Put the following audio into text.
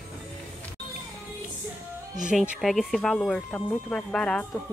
Gente, pega esse valor, tá muito mais barato.